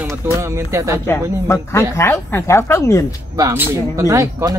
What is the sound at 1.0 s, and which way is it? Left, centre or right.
Speech, centre.